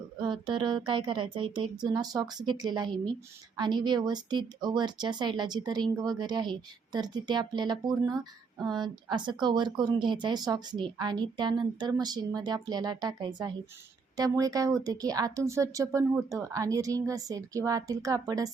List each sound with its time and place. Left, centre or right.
0.2 s speech: centre